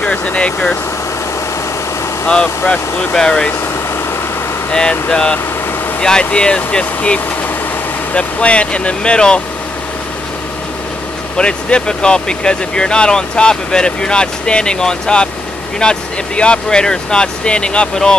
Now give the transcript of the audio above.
Acres and acres of fresh blueberries, and the idea is just keep the plant in the middle, but it's difficult because if you're not on top of it, if you're not standing on top, if the operator is not standing up at all.